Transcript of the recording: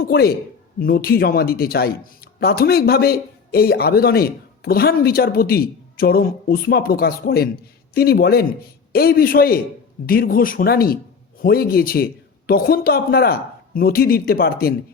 করে নথি জমা দিতে চাই। প্রাথমিকভাবে এই আবেদনে প্রধান বিচারপতি চরম উষ্মা প্রকাশ করেন। তিনি বলেন, এই বিষয়ে দীর্ঘ শুনানি হয়ে গিয়েছে, তখন তো আপনারা নথি দিতে পারতেন।